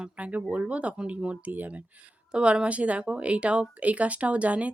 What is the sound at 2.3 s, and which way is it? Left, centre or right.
Speech, centre.